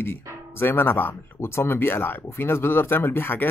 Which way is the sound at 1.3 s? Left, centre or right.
Left.